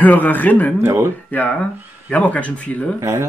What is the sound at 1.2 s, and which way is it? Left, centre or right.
Speech, left.